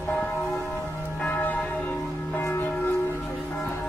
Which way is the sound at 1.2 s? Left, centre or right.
Left.